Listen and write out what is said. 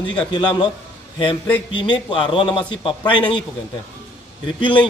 Ji ka aphi alam lo, Hemprek pime pu aron amatsi paprai nangji pu kente. Repeal nangji.